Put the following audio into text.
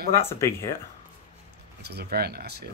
Well, that's a big hit. This is a very nice hit.